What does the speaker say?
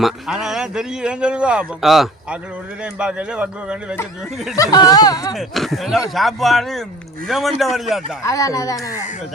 ஆனா ஏன் தெரியுதுன்னு சொல்லுங்க. ஆ. ஆக்கள் ஒரு தடவையும் பார்க்கல, வக்கு கண்டு வைக்க தூங்கி சாப்பாடு இதமண்ட வழியா தான். அதான் அதான்.